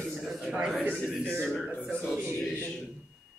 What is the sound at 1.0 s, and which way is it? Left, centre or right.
Speech, left.